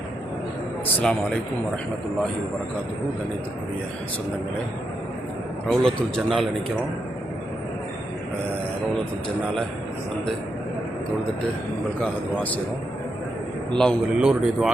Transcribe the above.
அஸ்ஸலாமு அலைக்கும் வரஹ்மத்துல்லாஹி வபரகாத்துஹு. கண்ணியத்திற்குரிய சொந்தங்களே, ரவுலத்துல் ஜன்னால் நிற்கிறோம். ரவுலத்துல் ஜன்னால வந்து தொழுதுட்டு உங்களுக்காக துஆ செய்கிறோம். அல்லாஹ் உங்கள் எல்லோருடைய துஆ.